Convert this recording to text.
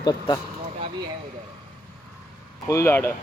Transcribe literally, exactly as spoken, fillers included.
पत्ता. फुल झाडं.